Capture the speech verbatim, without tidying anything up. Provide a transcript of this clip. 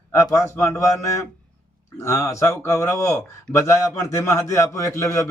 આ પાંચ પાંડવાને, હા, સૌ કૌરવો બજાયા, પણ તેમાં હતી આપો એકલવ્ય.